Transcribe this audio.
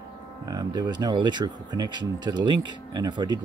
There was no electrical connection to the link, and if I did